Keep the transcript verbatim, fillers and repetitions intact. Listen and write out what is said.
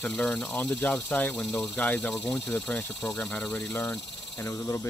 To learn on the job site when those guys that were going to the apprenticeship program had already learned, and it was a little bit.